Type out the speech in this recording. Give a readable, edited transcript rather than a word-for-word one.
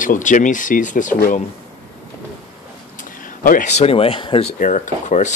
Till Jimmy sees this room. Okay, so anyway, there's Eric, of course.